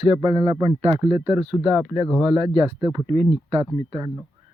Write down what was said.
दुसऱ्या पाण्याला आपण टाकलं तर सुद्धा आपल्या गव्हाला जास्त फुटवे निघतात मित्रांनो.